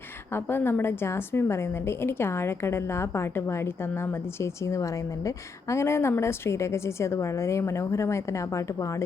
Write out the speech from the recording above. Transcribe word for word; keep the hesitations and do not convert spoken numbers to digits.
അപ്പോൾ നമ്മുടെ ജാസ്മിൻ പറയുന്നുണ്ട്, എനിക്ക് ആഴക്കടലിൽ ആ പാട്ട് പാടി തന്നാൽ മതി ചേച്ചി എന്ന് പറയുന്നുണ്ട്. അങ്ങനെ നമ്മുടെ ശ്രീരേഖ ചേച്ചി അത് വളരെ മനോഹരമായി തന്നെ ആ പാട്ട് പാടുകയാണ്.